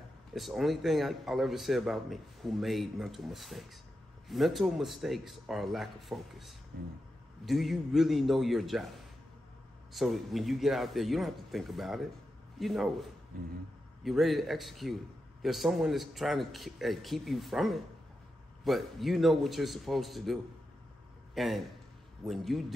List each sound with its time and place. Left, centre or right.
0.3 s a man's voice: centre
6.7 s speech: right
7.4 s a man's voice: centre
9.9 s a man's voice: centre
14.0 s a man's voice: centre
21.4 s a man's voice: centre